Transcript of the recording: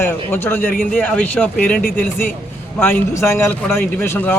ఉంచడం జరిగింది. ఆ విషయం పేరెంట్కి తెలిసి మా హిందూ సంఘాలకు కూడా ఇంటిమేషన్ రావడం.